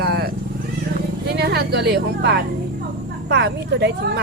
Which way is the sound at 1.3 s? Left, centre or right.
Right.